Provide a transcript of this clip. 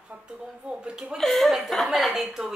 Fatto con voi, perché poi giustamente non me l'hai detto.